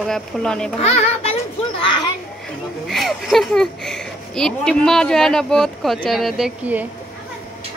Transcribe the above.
हो गया फुलाने वाला। हाँ, बैलून फूल रहा है। ये टिम्मा जो है ना बहुत खोचर है, देखिए।